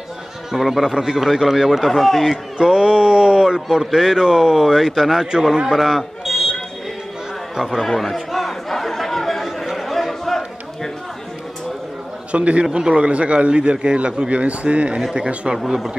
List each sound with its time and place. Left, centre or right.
0.6 s a man's voice: centre
0.9 s a man's voice: right; by 2.3 s centre
2.6 s speech: right
3.8 s speech: centre
5.7 s buzzer: centre
7.5 s speech: centre
8.0 s chatter: centre
12.3 s a man's voice: right
15.1 s a man's voice: right
15.6 s a man's voice: centre